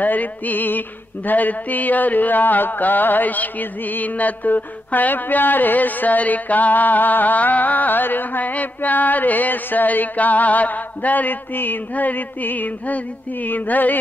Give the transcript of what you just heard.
धरती धरती और आकाश की जीनत है प्यारे सरकार, है प्यारे सरकार। धरती धरती धरती धरती।